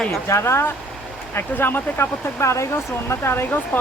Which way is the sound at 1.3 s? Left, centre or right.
Left.